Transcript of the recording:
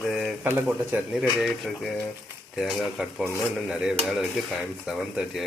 கடலக்கொட்டை chutney ready ஆகிட்டு இருக்கு. தேங்காய் கட் பண்ணணும், இன்னும் நிறைய வேலை இருக்குது. டைம் 7:30.